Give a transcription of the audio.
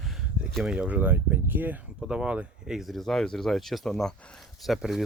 Якими я вже навіть пеньки подавали. Я їх зрізаю, зрізаю чисто на все перерізаю.